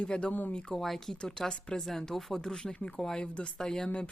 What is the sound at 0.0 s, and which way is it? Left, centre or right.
Speech, left.